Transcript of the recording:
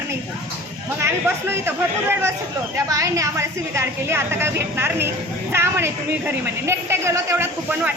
नाही. मग आम्ही बसलो इथं, भरपूर वेळ बसलो. त्या बायांनी आम्हाला स्वीकार केली, आता काय भेटणार नाही, जा म्हणे तुम्ही घरी म्हणे. नेकट्या गेलो तेवढ्यात कुपन.